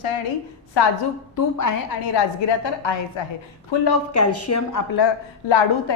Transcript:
आहे आणि साजूक तूप आहे आणि राजगिरा तर आहेच आहे. फुल ऑफ कॅल्शियम आपलं लाडू.